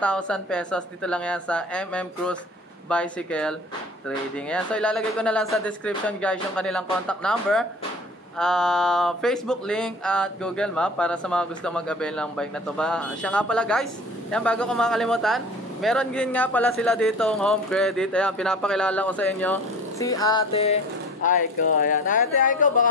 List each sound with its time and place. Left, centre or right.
0.0 s speech: centre; by 22.8 s left